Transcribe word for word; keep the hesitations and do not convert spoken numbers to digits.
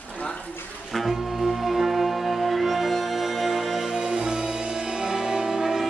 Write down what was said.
(no speech)